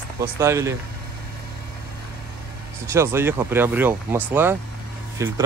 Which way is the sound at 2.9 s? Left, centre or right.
Centre.